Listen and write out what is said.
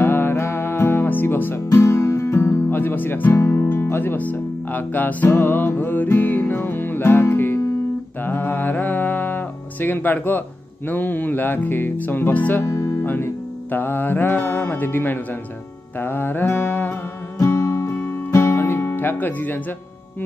तारामा C बस्छ, अझै बसिरहेको छ, अझै बस्छ। आकाशभरि 9 लाखे तारा, सेकेन्ड पार्टको 9 लाखेसम्म बस्छ अनि तारा माथि डी माइनर जान्छ, तारा, अनि ठ्याक्क जी जान्छ।